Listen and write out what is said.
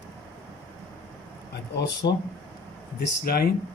And also this line.